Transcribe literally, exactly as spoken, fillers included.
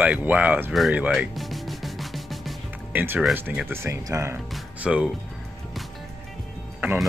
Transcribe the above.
Like, wow, it's very like interesting at the same time. So I don't know.